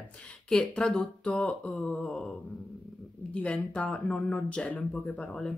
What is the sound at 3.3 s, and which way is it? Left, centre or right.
Speech, centre.